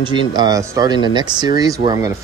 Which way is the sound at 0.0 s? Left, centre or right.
Centre.